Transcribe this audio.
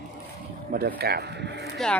บรรยากาศ อย่าง